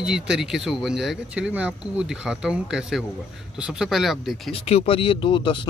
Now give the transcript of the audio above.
Easy तरीके से वो बन जाएगा। चलिए मैं आपको वो दिखाता हूँ कैसे होगा। तो सबसे पहले आप देखिए, इसके ऊपर ये दो 10।